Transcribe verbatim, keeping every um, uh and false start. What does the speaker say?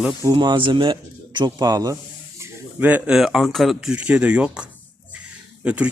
Bu malzeme çok pahalı ve e, Ankara Türkiye'de yok. E, Türkiye.